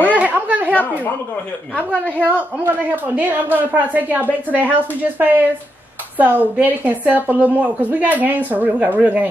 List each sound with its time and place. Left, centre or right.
0.1 s chatter: centre
2.1 s a woman's voice: right